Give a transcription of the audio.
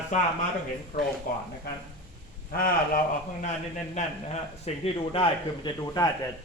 สร้างมาต้องเห็นโครงก่อนนะครับ ถ้าเราเอาข้างหน้านี่แน่นๆนะฮะสิ่งที่ดูได้คือมันจะดูได้แต่